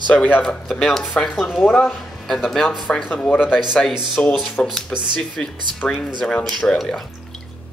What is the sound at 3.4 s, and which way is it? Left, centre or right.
Speech, centre.